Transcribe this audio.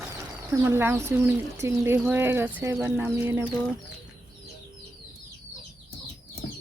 আমার লাউ চিংড়ি হয়ে গেছে, এবার নামিয়ে নেব।